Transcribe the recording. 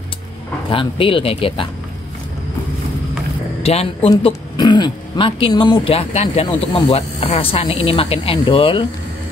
Gampil kayak kita. Dan untuk makin memudahkan dan untuk membuat rasanya ini makin endol,